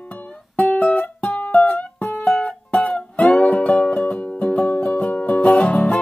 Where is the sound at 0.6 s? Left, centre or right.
Left.